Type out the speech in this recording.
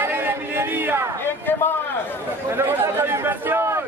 Ley de minería. ¿Y en qué más? En los contratos de inversión.